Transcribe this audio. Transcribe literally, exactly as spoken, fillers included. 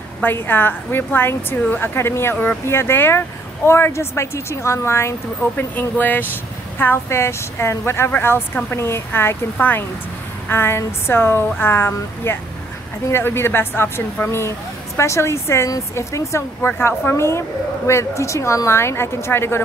By uh, reapplying to Academia Europea there, or just by teaching online through Open English, Palfish, and whatever else company I can find. And so, um, yeah, I think that would be the best option for me, especially since if things don't work out for me with teaching online, I can try to go to